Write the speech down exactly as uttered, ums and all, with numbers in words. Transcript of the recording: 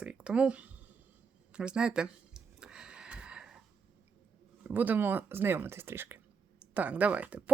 Рік. Тому, ви знаєте, будемо знайомитись трішки. Так, давайте.